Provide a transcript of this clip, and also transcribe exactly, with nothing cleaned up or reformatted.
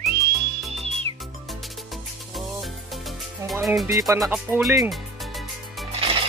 Oh, mukhang hindi pa nakapuling.